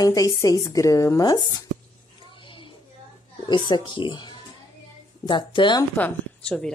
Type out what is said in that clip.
46 gramas. Esse aqui da tampa, deixa eu virar.